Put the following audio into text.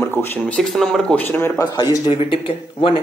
Question में, sixth number question में मेरे पास हाईएस्ट डेरिवेटिव क्या है, 1 है।